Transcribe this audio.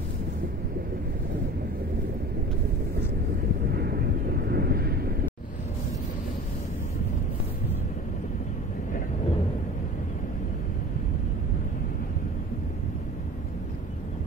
(no speech)